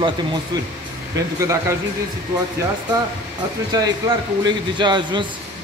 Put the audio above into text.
Luate măsuri. Pentru că dacă ajungi în situația asta, atunci e clar că uleiul deja a ajuns.